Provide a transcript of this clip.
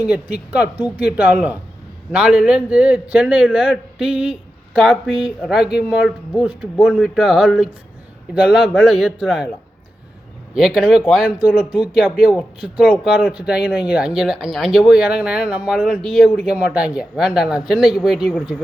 நீங்கள் திக்காக தூக்கிட்டாலும் நாளையிலேருந்து சென்னையில் tea, coffee, ragi malt, Boost, Bournvita, Horlicks இதெல்லாம் விலை ஏற்றுறாங்களாம். ஏற்கனவே கோயம்புத்தூரில் தூக்கி அப்படியே சுற்றுலா உட்கார வச்சுட்டாங்கன்னு வைங்க. அங்கே போய் இறங்குனாங்கன்னா நம்ம ஆளுங்களாம் டீயே குடிக்க மாட்டாங்க. வேண்டாம், நான் சென்னைக்கு போய் டீ குடிச்சிக்கிறேன்.